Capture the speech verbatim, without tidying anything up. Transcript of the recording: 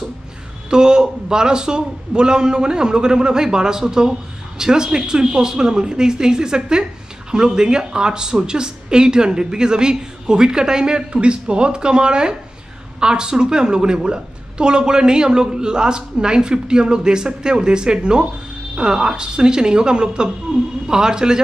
तो बारह सौ बोला उन लोगों ने, हम लोगों ने बोला भाई बारह सौ तो just next to impossible, हम लोग नहीं नहीं दे सकते, हम लोग देंगे आठ सौ, just eight hundred, because अभी कोविड का टाइम है, टूरिस्ट बहुत कम आ रहा है, आठ सौ रुपये हम लोगों ने बोला। तो वो लोग बोले नहीं, हम लोग last nine fifty हम लोग दे सकते हैं, और they said no, आठ सौ से नीचे नहीं होगा, हम लोग तब बाहर चले जाए।